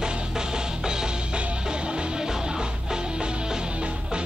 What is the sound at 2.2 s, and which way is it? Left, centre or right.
Music, right.